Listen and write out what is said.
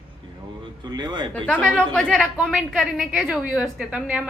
એવું તો લેવાય, પૈસા તો તમે લોકો હોય તો લેવાય. જરા કોમેન્ટ કરીને કહેજો વ્યુઅર્સ કે તમને આમાં.